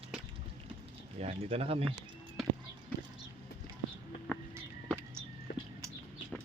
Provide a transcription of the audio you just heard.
Yan, dito na kami.